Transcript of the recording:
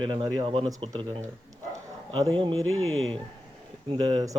நிறைய அவேர்னஸ் கொடுத்துருக்காங்க. அதையும் மீறி இந்த.